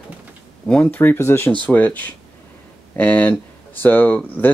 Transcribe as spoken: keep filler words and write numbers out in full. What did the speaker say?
One three position switch, and so this